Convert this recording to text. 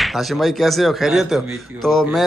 हाशिम भाई कैसे हो, खैरियत हो? तो मैं।